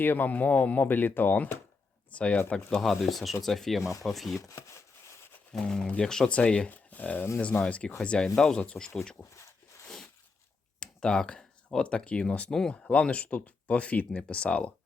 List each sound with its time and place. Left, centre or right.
0.0 s speech: left
2.5 s speech: centre
4.4 s speech: left
5.5 s speech: centre
10.8 s speech: centre